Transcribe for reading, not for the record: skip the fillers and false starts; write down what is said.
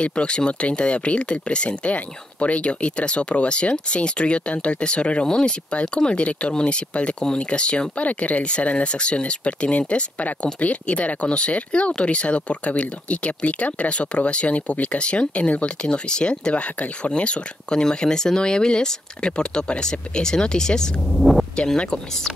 el próximo 30 de abril del presente año. Por ello, y tras su aprobación, se instruyó tanto al tesorero municipal como al director municipal de comunicación para que realizaran las acciones pertinentes para cumplir y dar a conocer lo autorizado por Cabildo y que aplica tras su aprobación y publicación en el Boletín Oficial de Baja California Sur. Con imágenes de Noé Avilés, reportó para CPS Noticias, Yamna Gómez.